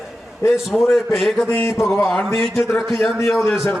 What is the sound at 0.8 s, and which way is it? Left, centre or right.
Speech, left.